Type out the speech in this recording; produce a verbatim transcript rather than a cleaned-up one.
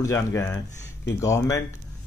जान गए हैं कि गवर्नमेंट।